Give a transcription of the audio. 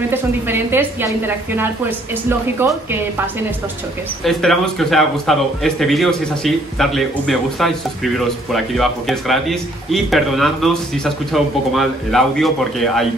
Son diferentes y al interaccionar pues es lógico que pasen estos choques. Esperamos que os haya gustado este vídeo. Si es así, darle un me gusta y suscribiros por aquí debajo, que es gratis, y perdonadnos si se ha escuchado un poco mal el audio porque hay